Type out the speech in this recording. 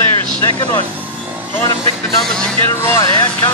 There is second. I'm trying to pick the numbers and get it right. Out comes.